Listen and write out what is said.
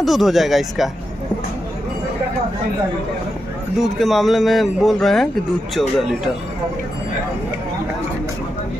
दूध हो जाएगा इसका? दूध के मामले में बोल रहे हैं कि दूध 14 लीटर।